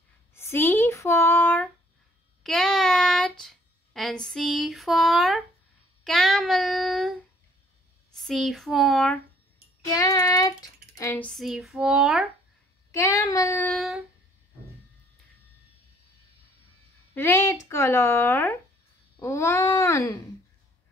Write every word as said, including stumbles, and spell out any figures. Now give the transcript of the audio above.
C for cat and C for camel. C for cat and C for camel. Red color one.